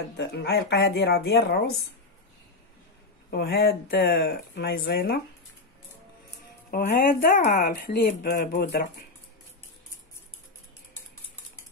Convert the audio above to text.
المعلقة هذه راه ديال الروز، وهاد مايزينا، وهذا الحليب بودره.